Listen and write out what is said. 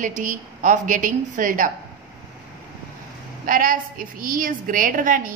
Of getting filled up. Whereas if E is greater than